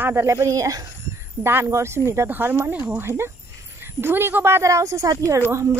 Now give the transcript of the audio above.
बाँदरलाई पनि दान गर्छु नि त, धर्म नै हो होइन। धुनीको बाँदर आउँछ साथीहरू हाम्रो।